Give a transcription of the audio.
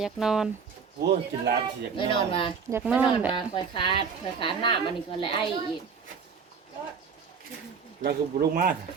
อยากนอน โอ้ยกินลาบสิอยาก ไม่นอนมา อยากนอนแหละ มาคอยคาดน้ำอันนี้ก็เลยไออีก เราคือบุลงมา